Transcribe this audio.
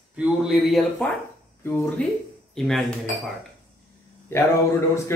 Purely real part, purely imaginary part. ಯಾರೋ ಅವರು doubts.